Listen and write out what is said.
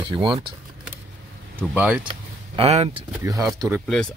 If you want to buy it, and you have to replace.